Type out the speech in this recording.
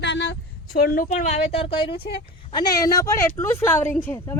છોડનું પણ વાવેતર કર્યું છે અને એના પણ એટલું જ ફ્લાવરિંગ છે. તમે.